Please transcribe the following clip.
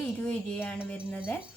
20 രൂപയാണ് വരുന്നത്.